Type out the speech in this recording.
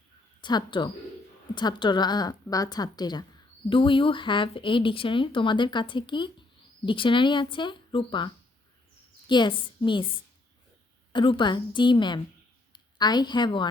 ছাত্ররা বা ছাত্রীরা। Do you have a dictionary? তোমাদের কাছে কি ডিকশনারি আছে? রূপা, Yes, miss. Rupa, G ma'am. I have one.